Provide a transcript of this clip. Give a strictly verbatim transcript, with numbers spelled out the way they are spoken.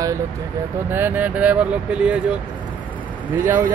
लोग ठीक है। तो नए नए ड्राइवर लोग के लिए जो वीजा।